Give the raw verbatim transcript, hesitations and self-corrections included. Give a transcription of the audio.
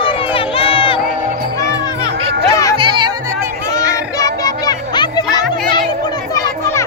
चला, चला.